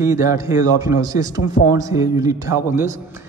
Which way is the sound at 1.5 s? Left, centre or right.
Left.